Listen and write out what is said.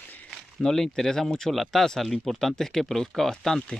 No le interesa mucho la taza, lo importante es que produzca bastante.